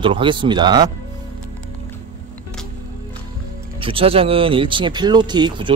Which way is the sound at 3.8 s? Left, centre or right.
Centre.